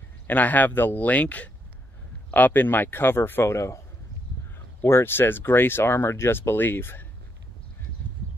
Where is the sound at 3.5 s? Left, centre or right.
Left.